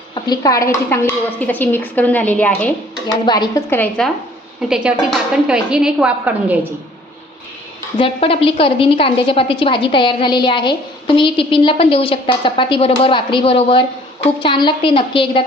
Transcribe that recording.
आपली काढ ह्याची चांगली व्यवस्थित अशी मिक्स करून झालेली आहे. गॅस बारीकच करायचा आणि त्याच्यावरती झाकण ठेवायची आणि एक वाफ काढून घ्यायची. झटपट आपली कर्दीनी कांद्याच्या पातीची भाजी तयार झालेली आहे. तुम्ही ही टिफिनला पण देऊ शकता, चपातीबरोबर, भाकरीबरोबर खूप छान लागते. नक्की एकदा.